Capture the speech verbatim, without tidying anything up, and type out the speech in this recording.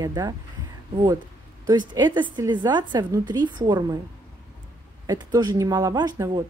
Да? Вот. То есть это стилизация внутри формы. Это тоже немаловажно. Вот.